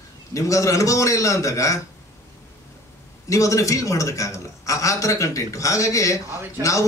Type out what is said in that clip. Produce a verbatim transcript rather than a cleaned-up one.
ನಿಮ್ಗೆ ಅದ್ರ ಅನುಭವನೇ ಇಲ್ಲ ಅಂದಾಗ ನೀವು ಅದನ್ನ ಫೀಲ್ ಮಾಡೋದಕ್ಕಾಗಲ್ಲ. ಆ- ಆ ಥರ ಕಂಟೆಂಟು. ಹಾಗಾಗಿ ನಾವು.